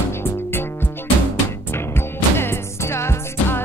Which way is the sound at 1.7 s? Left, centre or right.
Left.